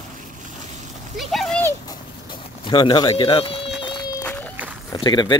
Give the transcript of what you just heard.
Look at me! No, Nova, get up. I'm taking a video.